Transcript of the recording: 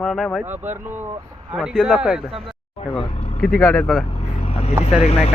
मला नाही माहित. तुम्हाला तेल दाखवा एकदा. हे बघा किती गाड्या आहेत बघा. आता हे दिसायला की नाही.